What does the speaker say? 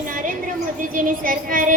નરેન્દ્ર મોદીજીની સરકારે.